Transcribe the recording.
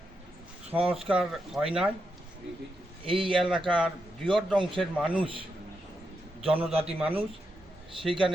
সংস্কার হয় নাই। এই এলাকার বৃহৎ অংশের মানুষ জনজাতি মানুষ, সেখানে।